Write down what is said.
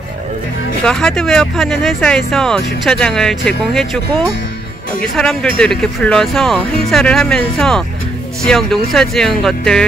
이거 하드웨어 파는 회사에서 주차장을 제공해주고 여기 사람들도 이렇게 불러서 행사를 하면서 지역 농사지은 것들.